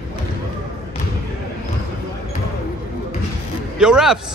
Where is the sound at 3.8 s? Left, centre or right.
Centre.